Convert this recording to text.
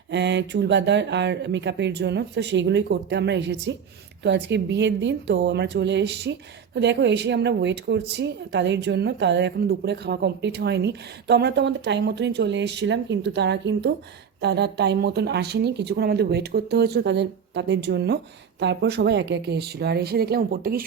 চুল বাঁধার আর মেকআপের জন্য, তো সেইগুলোই করতে আমরা এসেছি। তো আজকে বিয়ের দিন, তো আমরা চলে এসেছি। তো দেখো এসে আমরা ওয়েট করছি তাদের জন্য, তাদের এখন দুপুরে খাওয়া কমপ্লিট হয়নি। তো আমরা তো আমাদের টাইম মতনই চলে এসেছিলাম, কিন্তু তারা টাইম মতন আসেনি। কিছুক্ষণ আমাদের ওয়েট করতে হয়েছিল তাদের জন্য। তারপর সবাই একে একে এসেছিলো। আর এসে দেখলাম উপরটা কি।